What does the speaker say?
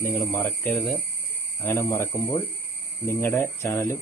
നിങ്ങൾ മറക്കരുത്. അങ്ങനെ മറക്കുമ്പോൾ നിങ്ങളുടെ ചാനലും.